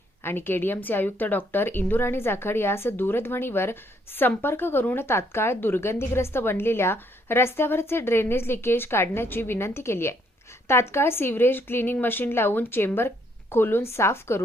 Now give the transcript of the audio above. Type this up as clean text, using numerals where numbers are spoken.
आणि केडीएमसी आयुक्त डॉक्टर इंदुराणी जाखड यास दूरध्वनीवर संपर्क करून तात्काळ दुर्गंधीग्रस्त बनलेल्या रस्त्यावरचे ड्रेनेज लिकेज काढण्याची विनंती केली आहे. तात्काळ sewerage cleaning machine लावून चेंबर खोलून साफ करून.